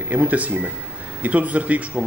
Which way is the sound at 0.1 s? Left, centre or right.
Right.